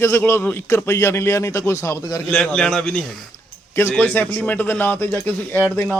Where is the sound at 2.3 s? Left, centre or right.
Centre.